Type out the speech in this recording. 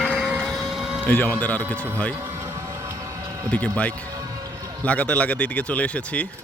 এই যে আমাদের আরও কিছু ভাই ওদিকে বাইক লাগাতে লাগাতে এদিকে চলে এসেছি।